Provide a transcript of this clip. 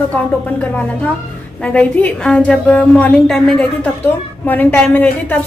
Account open करवाना था। मैं गई थी जब मॉर्निंग टाइम में गई थी तब, तो मॉर्निंग टाइम में गई थी तब।